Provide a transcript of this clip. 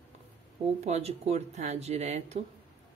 Ou pode cortar direto.